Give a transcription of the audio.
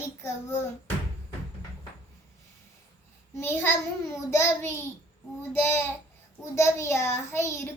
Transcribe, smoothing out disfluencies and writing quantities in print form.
அளிக்கவும். மிகவும் உதவியாக.